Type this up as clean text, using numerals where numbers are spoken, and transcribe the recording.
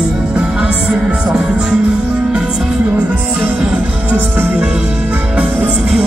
I sing this off the tune. It's pure and simple, just for you. It's pure.